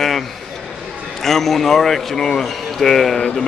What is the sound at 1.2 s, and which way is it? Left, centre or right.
A man's voice, centre.